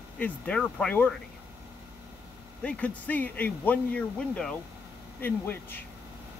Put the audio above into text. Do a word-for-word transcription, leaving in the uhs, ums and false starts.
is their priority. They could see a one-year window in which